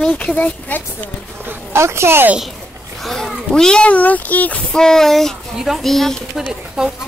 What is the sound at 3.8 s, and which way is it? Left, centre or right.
Speech, left.